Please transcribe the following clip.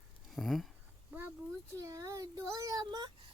Babu.